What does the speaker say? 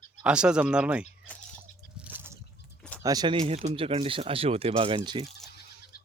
असा जमणार नाही. अशाने हे तुमची कंडिशन अशी होते बागांची.